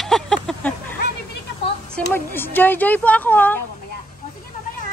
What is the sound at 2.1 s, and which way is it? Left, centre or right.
A woman's voice, centre.